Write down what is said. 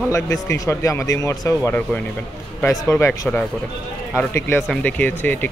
ভালো লাগবে স্ক্রিনশট দিয়ে আমাদের হোয়াটসঅ্যাপে অর্ডার করে নেবেন। প্রাইস পড়বে 100 টাকা করে। আরও টিকলি আছে আমি দেখিয়েছি, এই।